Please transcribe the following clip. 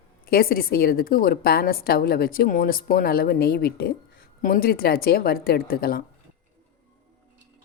கேசரி செய்கிறதுக்கு ஒரு பேனை ஸ்டவ்வில் வச்சு 3 ஸ்பூன் அளவு நெய் விட்டு முந்திரி திராட்சையை வறுத்து எடுத்துக்கலாம்.